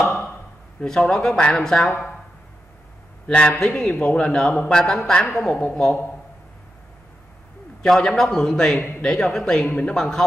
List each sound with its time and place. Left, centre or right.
0.7 s a man's voice: centre
1.9 s speech: left
3.3 s a man's voice: centre
7.8 s a man's voice: centre
9.7 s speech: left
9.9 s a man's voice: centre